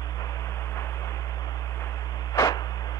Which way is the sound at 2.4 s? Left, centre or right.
Left.